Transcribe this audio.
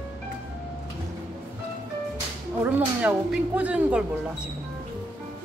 얼음 먹냐고 삥 꽂은 걸 몰라 지금.